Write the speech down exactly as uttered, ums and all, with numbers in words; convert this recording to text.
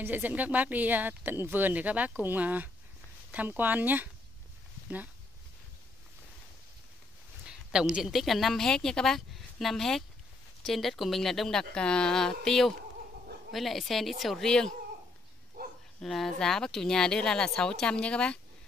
Em sẽ dẫn các bác đi tận vườn để các bác cùng tham quan nhé. Đó. Tổng diện tích là năm héc nhé các bác, năm héc. Trên đất của mình là đông đặc uh, tiêu với lại sen ít sầu riêng. Là giá bác chủ nhà đưa ra là sáu trăm nhé các bác.